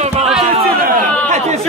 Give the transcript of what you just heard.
太接近了，太接近。